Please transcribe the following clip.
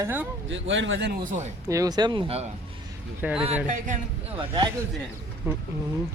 જે કોઈનું વજન ઓછો હોય. એવું છે એમ ને? હા. Ready ready. વધારે છે. હમ.